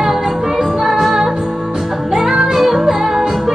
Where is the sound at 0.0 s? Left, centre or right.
Centre.